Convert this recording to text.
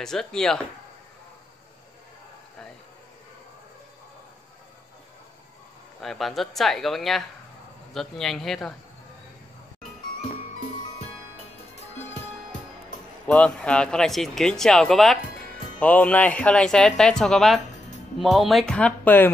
Rất nhiều. Đấy. Đấy, bán rất chạy các bác nhá. Rất nhanh hết thôi. Vâng, các anh xin kính chào các bác. Hôm nay các anh sẽ test cho các bác mẫu mic HP.